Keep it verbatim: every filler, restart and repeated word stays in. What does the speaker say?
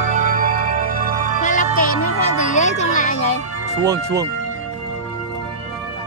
Hoa lá kèn hay hoa gì ấy trong lại nhỉ? Chuông chuông.